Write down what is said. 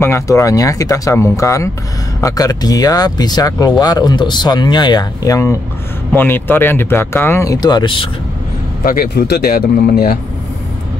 Pengaturannya kita sambungkan agar dia bisa keluar untuk soundnya ya. Yang monitor yang di belakang itu harus pakai Bluetooth ya teman-teman ya.